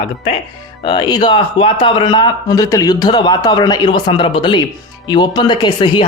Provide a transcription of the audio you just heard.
ಆಗುತ್ತೆ. ಈಗ ವಾತಾವರಣ ಒಂದು ರೀತಿಯಲ್ಲಿ ಯುದ್ಧದ ವಾತಾವರಣ ಇರುವ ಸಂದರ್ಭದಲ್ಲಿ ಈ ಒಪ್ಪಂದಕ್ಕೆ ಸಹಿ.